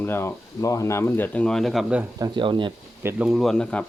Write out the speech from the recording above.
แล้วรอให้น้ำมันเดือดจักหน่อยเด้อครับเด้อ จั่งสิเอาเนื้อเป็ดลงรวนนะครับ